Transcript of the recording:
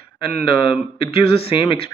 And it gives the same experience.